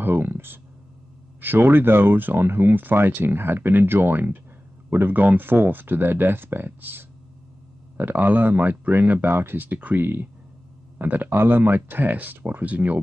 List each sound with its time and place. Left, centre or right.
0.0 s a sound: right
1.4 s speech: right
9.6 s speech: right